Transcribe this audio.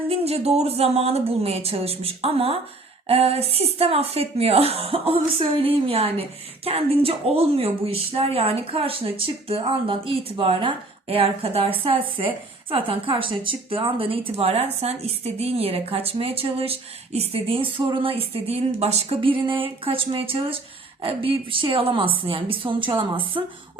Kendince doğru zamanı bulmaya çalışmış ama sistem affetmiyor. Onu söyleyeyim yani. Kendince olmuyor bu işler. Yani karşına çıktığı andan itibaren, eğer kaderselse zaten karşına çıktığı andan itibaren sen istediğin yere kaçmaya çalış, istediğin soruna, istediğin başka birine kaçmaya çalış. Bir şey alamazsın yani, bir sonuç alamazsın.